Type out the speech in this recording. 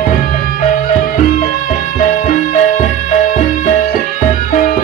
(no speech)